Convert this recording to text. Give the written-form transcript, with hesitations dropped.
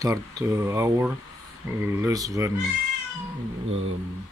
Start hour less than.